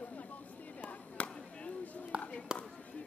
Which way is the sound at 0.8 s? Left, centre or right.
Left.